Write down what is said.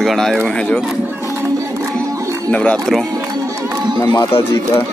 गण आए हुए हैं जो नवरात्रों में माता जी का।